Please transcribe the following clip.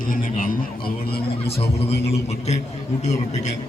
തന്നെ കാണണം. അതുപോലെ തന്നെ നിങ്ങളുടെ സൗഹൃദങ്ങളും ഒക്കെ ഊട്ടിയുറപ്പിക്കാൻ.